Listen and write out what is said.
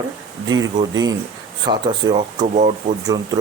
দীর্ঘদিন 27শে অক্টোবর পর্যন্ত।